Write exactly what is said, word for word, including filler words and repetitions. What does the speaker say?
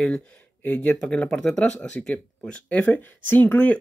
El, el jetpack en la parte de atrás, así que pues F. Sí incluye.